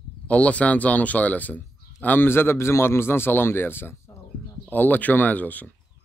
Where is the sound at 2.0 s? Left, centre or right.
Left.